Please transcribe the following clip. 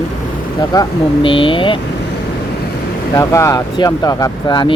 แล้วก็มุมนี้ แล้วก็เชื่อมต่อกับสถานี